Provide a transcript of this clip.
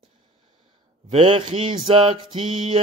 וחיזקתי.